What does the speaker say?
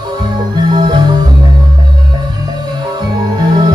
(no speech)